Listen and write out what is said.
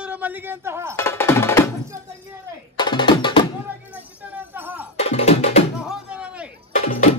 ಮಲ್ಲಿಗೆಯಂತಹ ಅಕ್ಕ ತಂಗಿಯರೇ, ಕೊಡಗಿನ ಕಿತ್ತಳೆಯಂತಹ ಸಹೋದರರೇ.